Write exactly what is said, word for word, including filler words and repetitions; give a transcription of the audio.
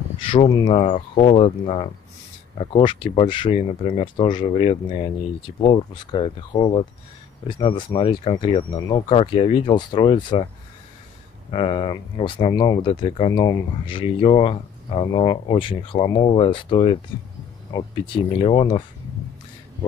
Шумно, холодно, окошки большие, например, тоже вредные, они и тепло пропускают, и холод. То есть надо смотреть конкретно. Но, как я видел, строится э, в основном вот это эконом-жилье, оно очень хламовое, стоит от пяти миллионов.